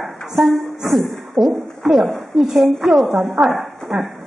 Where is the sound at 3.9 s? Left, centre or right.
Centre.